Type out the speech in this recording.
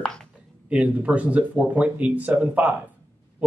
Is the person's at 4.875.